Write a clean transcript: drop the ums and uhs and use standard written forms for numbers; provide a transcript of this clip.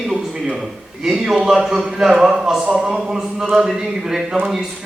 9 milyonu. Yeni yollar, köprüler var. Asfaltlama konusunda da dediğim gibi reklamın iyisi.